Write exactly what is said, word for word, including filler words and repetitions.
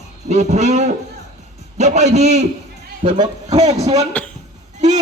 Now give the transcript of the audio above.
นี่พริ้ว ยกไปทีเปิดมาโคกสวน